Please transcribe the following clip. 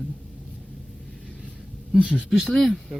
Ну що ж, пішли.